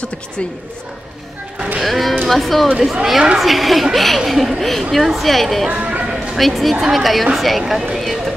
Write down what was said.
ちょっときついですか？まあそうですね、4試合で、まあ、1日目か4試合かっていうと。